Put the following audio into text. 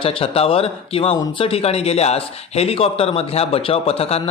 छतावर किंवा उंच ठिकाणी गेल्यास हेलिकॉप्टरमधल्या बचाव पथकांना.